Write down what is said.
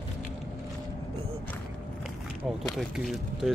O, tutaj to jest.